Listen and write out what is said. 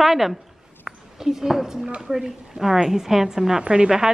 Find him. He's handsome, not pretty. All right, he's handsome, not pretty, but how